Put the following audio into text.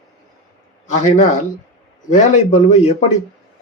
ஆகையினால் வேலை பளுவை எப்படி